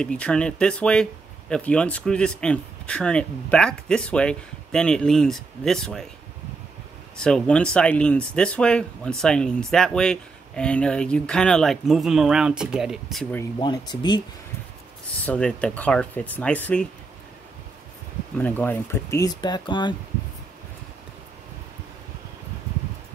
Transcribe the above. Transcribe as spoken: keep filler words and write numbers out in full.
If you turn it this way, if you unscrew this and turn it back this way, then it leans this way. So one side leans this way, one side leans that way, and uh, you kinda like move them around to get it to where you want it to be so that the car fits nicely. I'm gonna go ahead and put these back on.